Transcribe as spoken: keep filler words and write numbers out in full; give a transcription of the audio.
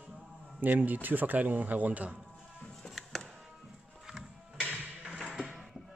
Nehmen die Türverkleidung herunter.